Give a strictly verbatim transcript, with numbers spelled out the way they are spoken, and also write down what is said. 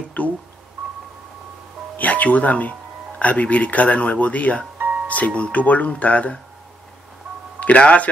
Tú y ayúdame a vivir cada nuevo día según tu voluntad. Gracias.